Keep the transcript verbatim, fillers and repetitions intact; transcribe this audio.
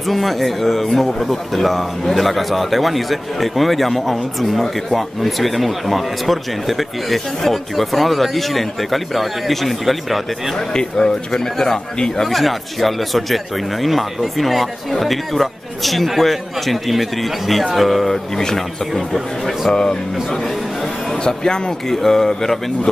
Zoom è eh, un nuovo prodotto della, della casa taiwanese e come vediamo ha uno zoom che qua non si vede molto ma è sporgente perché è ottico, è formato da dieci lenti calibrate, dieci lenti calibrate e eh, ci permetterà di avvicinarci al soggetto in, in macro fino a addirittura cinque centimetri di, eh, di vicinanza appunto. Um, Sappiamo che eh, verrà venduto.